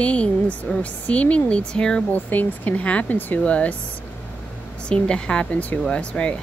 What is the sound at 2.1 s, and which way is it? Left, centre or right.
A woman's voice, left.